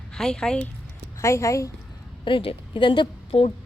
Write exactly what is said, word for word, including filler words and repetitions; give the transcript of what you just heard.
Hi hi hi hi. ഒരു minute. ഇതെന്ത്?